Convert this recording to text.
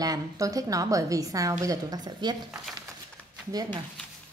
Làm tôi thích nó bởi vì sao? Bây giờ chúng ta sẽ viết. Viết nào.